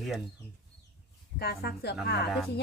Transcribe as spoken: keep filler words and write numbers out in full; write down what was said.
เฮียนพุ่น กาซักเสื้อผ้าคือสิ